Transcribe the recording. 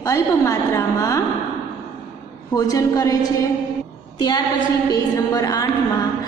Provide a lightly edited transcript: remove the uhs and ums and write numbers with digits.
અલ્પ માત્રામાં ભોજન કરે છે. ત્યાર પછી પેજ નંબર 8માં.